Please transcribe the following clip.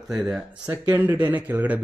ಇದೆ. ಸೆಕೆಂಡ್ ಡೇನೆ ಕೆಳಗಡೆ.